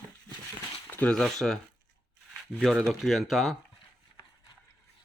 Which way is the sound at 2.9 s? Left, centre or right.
Centre.